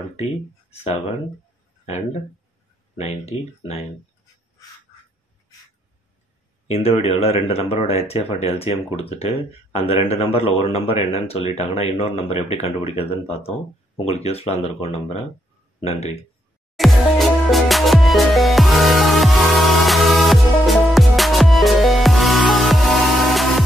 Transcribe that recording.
27 and 99. இந்த வீடியோவில் ரெண்டு நம்பரோட HCF and LCM கொடுத்துட்டு அந்த ரெண்டு நம்பரில் ஒரு நம்பர் என்னன்னு சொல்லிட்டாங்கன்னா இன்னொரு நம்பர் எப்படி கண்டுபிடிக்கிறதுன்னு பார்த்தோம். உங்களுக்கு யூஸ்ஃபுல்லாக இருந்திருக்கும் நம்புகிறேன். நன்றி.